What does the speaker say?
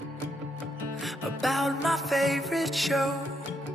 About my favorite show.